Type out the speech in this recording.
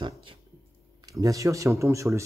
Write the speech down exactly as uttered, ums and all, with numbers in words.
Bien sûr, si on tombe sur le